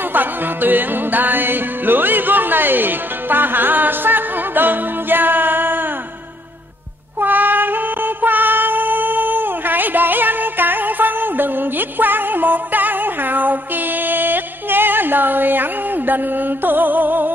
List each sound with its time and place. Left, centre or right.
0.1 s music: right
7.2 s music: right